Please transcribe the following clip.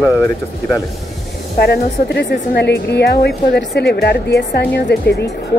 De Derechos Digitales. Para nosotros es una alegría hoy poder celebrar 10 años de TEDIC.